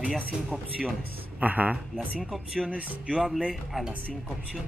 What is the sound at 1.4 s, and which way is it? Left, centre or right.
Speech, right.